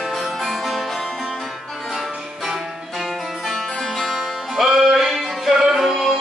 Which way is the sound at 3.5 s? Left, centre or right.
Centre.